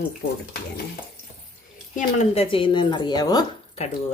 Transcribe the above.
ഉപ്പ് കൊടുക്കുകയാണ്. ഇനി നമ്മളെന്താ ചെയ്യുന്നതെന്നറിയാവോ? കടുക്.